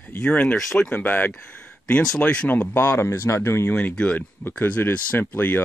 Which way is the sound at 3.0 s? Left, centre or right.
Left.